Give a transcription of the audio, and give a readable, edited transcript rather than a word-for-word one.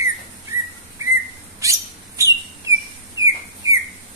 (no speech)